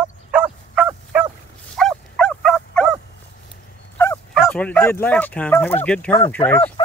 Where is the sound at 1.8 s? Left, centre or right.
Centre.